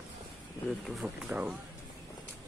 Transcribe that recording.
Beautiful ground.